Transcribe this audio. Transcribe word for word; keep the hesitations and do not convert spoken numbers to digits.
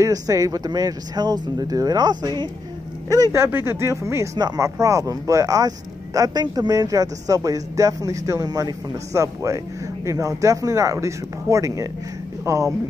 They just say what the manager tells them to do. And honestly, it ain't that big a deal for me. It's not my problem. But I, I think the manager at the Subway is definitely stealing money from the Subway. You know, definitely not at least reporting it. Um,